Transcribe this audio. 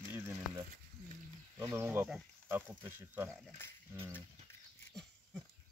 Biidhnillah. Tuombe Mungu akupe shifa.